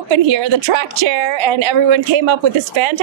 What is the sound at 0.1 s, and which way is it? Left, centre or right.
A woman's voice, right.